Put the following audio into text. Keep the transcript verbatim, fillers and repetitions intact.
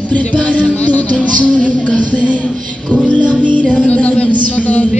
Preparando tan solo un café con la mirada en el suelo.